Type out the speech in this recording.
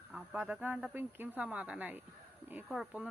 അപ്പോൾ അതൊക്കെ കണ്ടപ്പോൾ എനിക്കും സമാധാനമായി, ഈ കുഴപ്പമൊന്നും.